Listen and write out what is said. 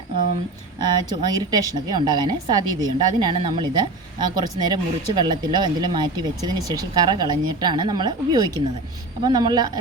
ഇറിറ്റേഷനൊക്കെ ഉണ്ടാകാൻ സാധ്യതയുണ്ട്. അതിനാണ് നമ്മളിത് കുറച്ച് നേരം മുറിച്ച് വെള്ളത്തിലോ എന്തെങ്കിലും മാറ്റി വെച്ചതിന് ശേഷം കറ കളഞ്ഞിട്ടാണ് നമ്മൾ ഉപയോഗിക്കുന്നത്. അപ്പം നമ്മൾ